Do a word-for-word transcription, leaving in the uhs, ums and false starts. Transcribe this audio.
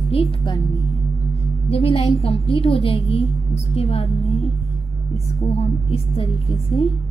Complete करनी है। जब ये लाइन कंप्लीट हो जाएगी उसके बाद में इसको हम इस तरीके से।